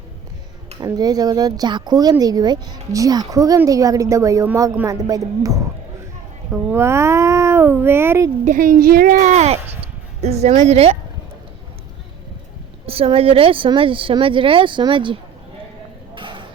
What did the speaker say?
આમ જોઈ શકો છો, ઝાખું કેમ થઈ ગયું ભાઈ? ઝાખું કેમ થઈ ગયું? આગળ દબાઈ મગમાં દબાઈ દો. વાવ, વેરી ડેન્જરસ. સમજ રે, સમજ રે, સમજ, સમજ રે, સમજ.